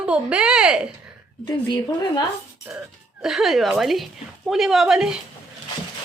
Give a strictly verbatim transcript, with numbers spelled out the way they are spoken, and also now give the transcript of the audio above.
বলবে। তুমি বিয়ে করবে মা? আরে বাবালি, ওলে বাবালে।